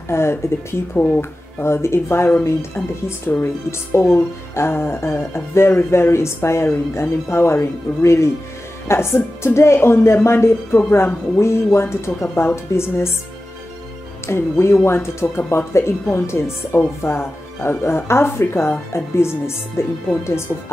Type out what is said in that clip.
The people, the environment, and the history. It's all very, very inspiring and empowering, really. So today on the Monday program, we want to talk about business, and we want to talk about the importance of Africa and business, the importance of